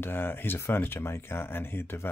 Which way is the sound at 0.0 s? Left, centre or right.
Left.